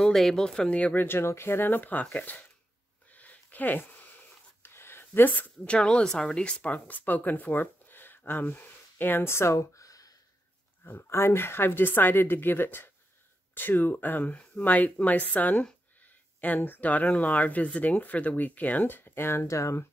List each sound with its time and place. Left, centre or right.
0.0 s speech: centre
1.0 s speech: left
3.1 s a sound: left
5.7 s speech: centre; by 10.1 s left
10.8 s speech: left